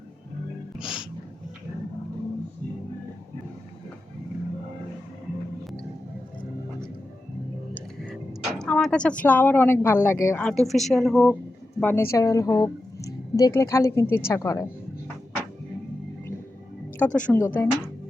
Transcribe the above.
আমার কাছে ফ্লাওয়ার অনেক ভাল লাগে, আর্টিফিশিয়াল হোক বা ন্যাচারাল হোক, দেখলে খালি কিনতে ইচ্ছা করে। কত সুন্দর, তাই না?